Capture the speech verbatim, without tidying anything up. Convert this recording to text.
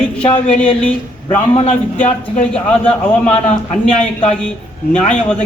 ಪರೀಕ್ಷಾ ವೇಳೆಯಲ್ಲಿ ಬ್ರಾಹ್ಮಣ ವಿದ್ಯಾರ್ಥಿಗಳಿಗೆ ಆದ ಅವಮಾನ, ಅನ್ಯಾಯಕ್ಕಾಗಿ ನ್ಯಾಯ ಒದಗಿ.